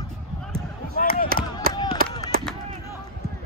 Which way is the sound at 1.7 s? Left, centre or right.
Centre.